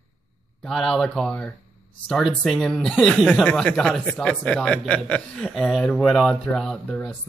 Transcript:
Got out of the car, started singing, you know, My God is Awesome God again, and went on throughout the rest of